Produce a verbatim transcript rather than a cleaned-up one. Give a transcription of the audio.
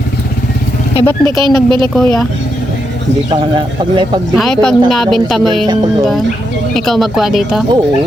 Eh, ba't di kayo nagbili, kuya? Hindi pa nga na, pag napagbili ko Ay, pag yung tatlong nabenta mo yung residensya ko doon. doon, ikaw magkuha dito? Oo.